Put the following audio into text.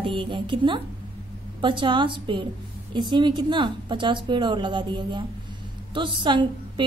दिए गए। कितना? 50 पेड़। इसी में कितना? 50 पेड़ और लगा दिया गया। तो।